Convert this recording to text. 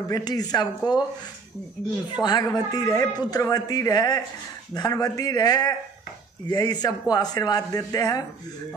बेटी सबको सुहागवती रहे, पुत्रवती रहे, धनवती रहे, यही सबको आशीर्वाद देते हैं।